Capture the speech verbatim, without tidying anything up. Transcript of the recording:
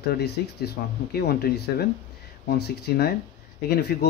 thirty-six, this one, okay, one twenty-seven, one sixty-nine. Again, if you go